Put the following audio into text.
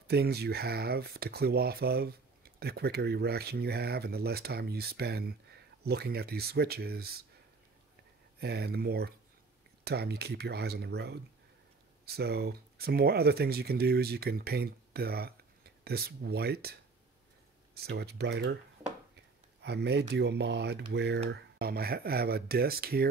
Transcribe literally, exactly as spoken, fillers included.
things you have to clue off of, the quicker your reaction you have, and the less time you spend looking at these switches, and the more time you keep your eyes on the road. So some more other things you can do is you can paint the this white so it's brighter. I may do a mod where um, I, ha I have a disc here.